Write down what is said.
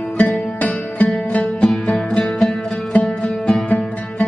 (no speech)